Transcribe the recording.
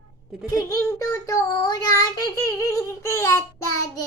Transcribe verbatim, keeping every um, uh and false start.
Çocuk.